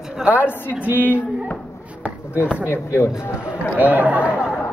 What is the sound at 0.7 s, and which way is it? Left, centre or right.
Speech, right.